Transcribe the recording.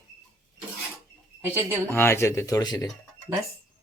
ह्याच्यात देऊ ना? हा, ह्याच्यात दे, थोडेसे दे. बस.